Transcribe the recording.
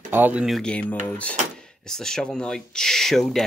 All the new game modes. It's the Shovel Knight Showdown.